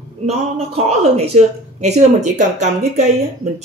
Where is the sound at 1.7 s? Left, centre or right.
Right.